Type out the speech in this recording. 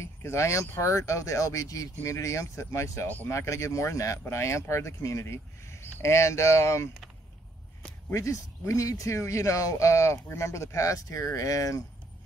Because I am part of the LBG community myself. I'm not going to give more than that, but I am part of the community. And we need to, you know, remember the past here and